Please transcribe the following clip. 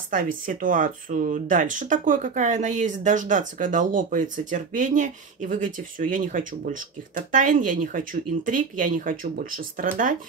Оставить ситуацию дальше такой, какая она есть, дождаться, когда лопается терпение, и вы говорите: все, я не хочу больше каких-то тайн, я не хочу интриг, я не хочу больше страдать.